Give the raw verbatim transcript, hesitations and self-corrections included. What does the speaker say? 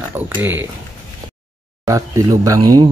Oke, alat dilubangi.